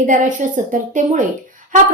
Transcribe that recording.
ठेकेदाराच्या सतर्कतेमुळे हा.